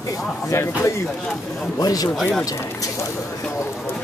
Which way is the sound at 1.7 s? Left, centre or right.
Left.